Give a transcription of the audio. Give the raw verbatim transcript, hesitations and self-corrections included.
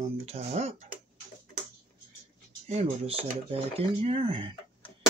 On the top. And we'll just set it back in here and